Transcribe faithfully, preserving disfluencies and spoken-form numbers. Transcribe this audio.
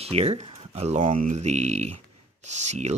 Here along the seal.